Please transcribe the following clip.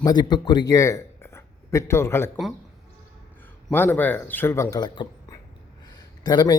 மதிப்புக்குரிய பெற்றோர்களுக்கும் மாணவ செல்வங்களுக்கும் தலைமை.